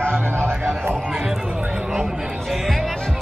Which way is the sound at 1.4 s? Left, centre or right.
Right.